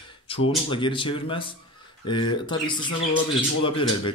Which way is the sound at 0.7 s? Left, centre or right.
Centre.